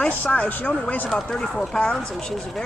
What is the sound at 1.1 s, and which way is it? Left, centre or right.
Speech, centre.